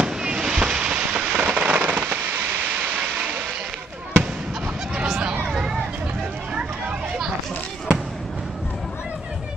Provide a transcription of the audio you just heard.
あ、分かってました。